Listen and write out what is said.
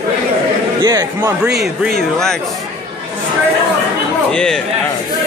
Yeah, come on, breathe, breathe, relax. Yeah.